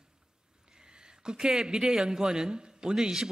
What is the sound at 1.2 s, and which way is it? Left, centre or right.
A man's voice, centre.